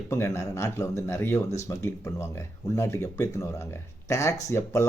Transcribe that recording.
எப்போங்க நாட்டில் வந்து நிறைய வந்து ஸ்மக்லிங் பண்ணுவாங்க, உள்நாட்டுக்கு எப்போ எடுத்துன்னு வராங்க, டேக்ஸ் எப்பெல்லாம்.